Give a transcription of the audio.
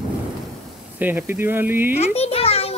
Say happy Diwali. Happy Diwali.